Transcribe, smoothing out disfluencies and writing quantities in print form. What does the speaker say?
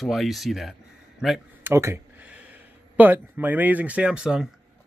Why you see that, right? Okay. But my amazing Samsung.